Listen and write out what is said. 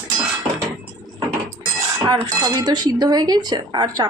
আর সবই তো সিদ্ধ হয়ে গেছে, আর চাপ।